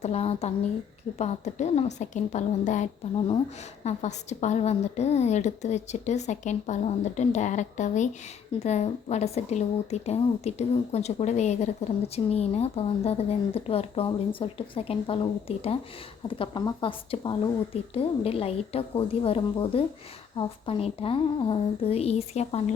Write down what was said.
ஊற்றலாம். தண்ணிக்கு பார்த்துட்டு நம்ம செகண்ட் பால் வந்து ஆட் பண்ணணும். நான் ஃபஸ்ட்டு பால் வந்துட்டு எடுத்து வச்சுட்டு செகண்ட் பால் வந்துட்டு டேரெக்டாகவே இந்த வடை சட்டியில் ஊற்றிட்டேன். ஊற்றிட்டு கொஞ்சம் கூட வேகிறதுக்கு இருந்துச்சு மீன். அப்போ வந்து அது வெந்துட்டு வரட்டும் அப்படின்னு சொல்லிட்டு செகண்ட் பால் ஊற்றிட்டேன். அதுக்கப்புறமா ஃபஸ்ட்டு பாலும் ஊற்றிட்டு அப்படியே லைட்டாக கொதி வரும்போது ஆஃப் பண்ணிட்டேன். அது ஈஸியாக பண்ணலாம்.